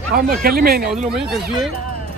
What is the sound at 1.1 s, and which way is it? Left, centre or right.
Speech, centre.